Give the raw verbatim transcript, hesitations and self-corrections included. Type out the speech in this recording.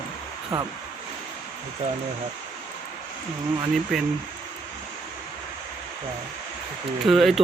ครับ แล้วก็เนี่ยครับ อ๋ออันนี้เป็น ก็ คือไอตัว